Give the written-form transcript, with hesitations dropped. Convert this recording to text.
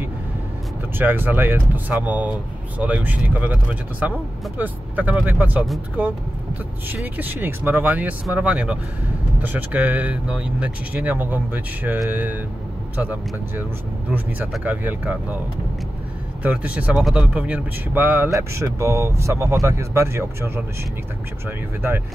To czy jak zaleję to samo z oleju silnikowego, to będzie to samo? No to jest tak naprawdę chyba co? No tylko to silnik jest silnik, smarowanie jest smarowanie. No troszeczkę no, inne ciśnienia mogą być, co tam będzie różnica taka wielka, no. Teoretycznie samochodowy powinien być chyba lepszy, bo w samochodach jest bardziej obciążony silnik, tak mi się przynajmniej wydaje.